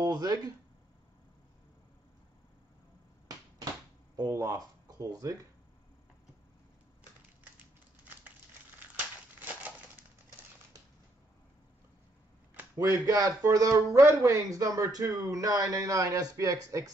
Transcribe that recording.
Kolzig. Olaf Kolzig. We've got for the Red Wings, number 2, 999 SPX.